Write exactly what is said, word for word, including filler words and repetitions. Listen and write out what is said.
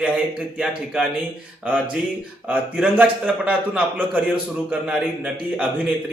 आहे की त्या ठिकाणी अ, जी अ, तिरंगा चित्रपटातून आपलं करिअर सुरू करणारी नटी अभिनेत्री.